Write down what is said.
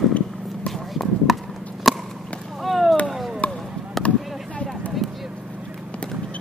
Oh! Side up. Thank you.